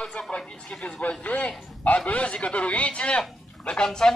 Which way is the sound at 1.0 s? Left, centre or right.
Left.